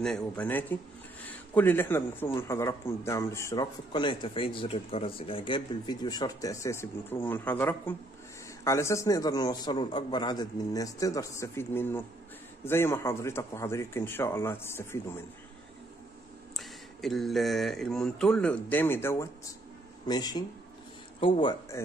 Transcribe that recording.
أبنائي وبناتي، كل اللي إحنا بنطلبه من حضراتكم الدعم، الاشتراك في القناة، تفعيل زر الجرس، الإعجاب بالفيديو شرط أساسي بنطلبه من حضراتكم على أساس نقدر نوصله لأكبر عدد من الناس تقدر تستفيد منه زي ما حضرتك وحضرتك إن شاء الله هتستفيدوا منه. المونتو اللي قدامي دوت ماشي، هو.